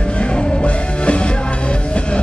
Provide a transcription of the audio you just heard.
You wake the